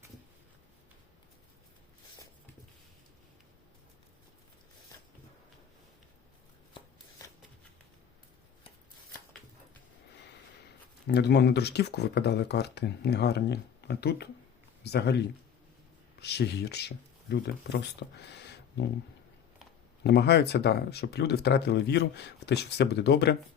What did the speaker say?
Я думав, на Дружківку випадали карти негарні, а тут взагалі ще гірше. Люди просто, ну, намагаються, да, щоб люди втратили віру в те, що все буде добре.